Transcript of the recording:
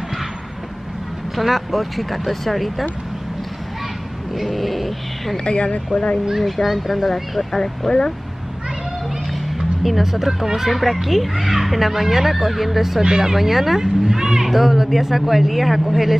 Son las 8:14 ahorita. Y allá en la escuela hay niños ya entrando a la escuela. Y nosotros, como siempre, aquí en la mañana cogiendo el sol de la mañana. Todos los días saco a Elías a coger el